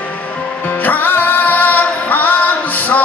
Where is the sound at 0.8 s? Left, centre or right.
Left.